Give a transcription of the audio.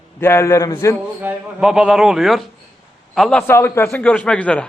Değerlerimizin babaları oluyor. Allah sağlık versin. Görüşmek üzere.